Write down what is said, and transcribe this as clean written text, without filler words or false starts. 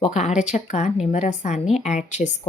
ఒక అరచెక్క నిమ్మరసాన్ని యాడ్ చేసుకోవాలి.